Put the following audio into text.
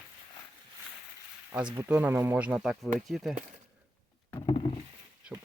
А з бутонами можна так влетіти, щоб